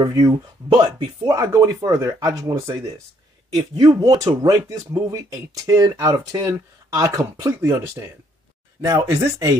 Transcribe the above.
Review. But before I go any further, I just want to say this. If you want to rank this movie a 10 out of 10, I completely understand. Now, is this a